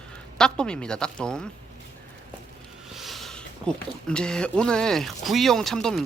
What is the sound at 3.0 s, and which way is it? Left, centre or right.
Speech, centre.